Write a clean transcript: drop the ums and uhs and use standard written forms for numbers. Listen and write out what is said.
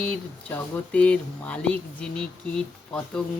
জগতের মালিক যিনি, কীট পতঙ্গ।